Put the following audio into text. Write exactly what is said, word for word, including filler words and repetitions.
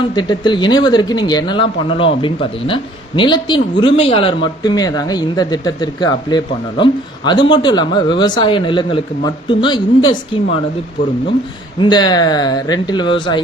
திட்டத்தில் இணைவதற்கு நீங்கள் என்னெல்லாம் பண்ணணும் அப்படின்னு பார்த்தீங்கன்னா, நிலத்தின் உரிமையாளர் மட்டுமே தாங்க இந்த திட்டத்திற்கு அப்ளை பண்ணணும். அது மட்டும் இல்லாமல் விவசாய நிலங்களுக்கு மட்டும்தான் இந்த ஸ்கீமானது பொருந்தும். இந்த ரெண்டில் விவசாயி.